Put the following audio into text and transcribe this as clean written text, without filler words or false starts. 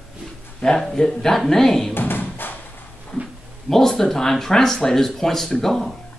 That name, most of the time, translated points to God.